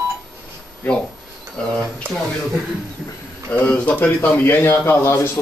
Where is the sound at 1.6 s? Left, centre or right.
Centre.